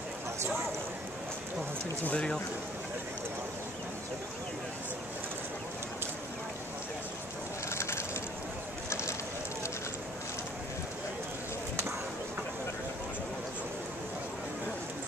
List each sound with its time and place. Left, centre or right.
2.0 s speech: left
7.7 s vehicle: left